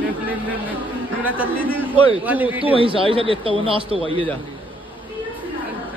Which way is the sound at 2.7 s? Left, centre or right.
Centre.